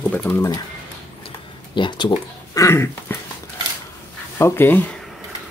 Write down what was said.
Cukup ya teman-teman ya. Ya cukup. Oke.